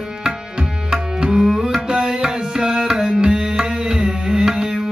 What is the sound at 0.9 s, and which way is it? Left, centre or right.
Tabla, centre.